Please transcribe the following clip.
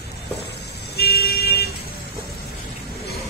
(no speech)